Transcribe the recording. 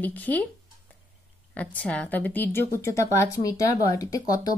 লিখি। আচ্ছা, তবে তির্যক উচ্চতা 5 মিটার, বয়াটিতে কত